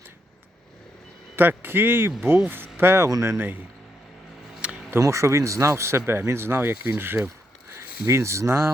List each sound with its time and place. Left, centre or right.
1.4 s speech: right
3.1 s speech: right
3.3 s speech: right
4.6 s a sound: centre
4.9 s speech: right